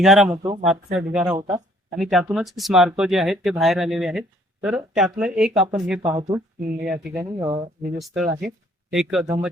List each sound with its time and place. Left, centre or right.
0.0 s speech: centre
0.3 s speech: right
0.6 s speech: centre
2.0 s speech: centre
4.6 s speech: centre
6.6 s speech: right
6.9 s speech: centre
7.3 s speech: centre
7.9 s speech: centre